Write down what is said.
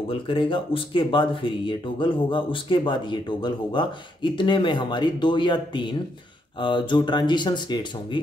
Toggle करेगा, उसके बाद फिर ये टोगल होगा, उसके बाद ये टोगल होगा। इतने में हमारी 2 या 3 जो ट्रांजिशन स्टेट्स होंगी।